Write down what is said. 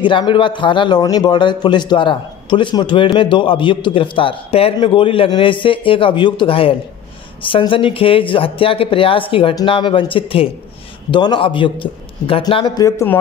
ग्रामीण व थाना लोनी बॉर्डर पुलिस द्वारा पुलिस मुठभेड़ में दो अभियुक्त गिरफ्तार। पैर में गोली लगने से एक अभियुक्त घायल। सनसनीखेज हत्या के प्रयास की घटना में वंचित थे दोनों अभियुक्त। घटना में प्रयुक्त।